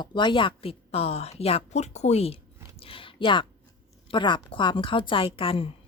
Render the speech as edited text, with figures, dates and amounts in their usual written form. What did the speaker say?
ว่าอยากติดต่อ อยากพูดคุย อยาก ปรับความเข้าใจกัน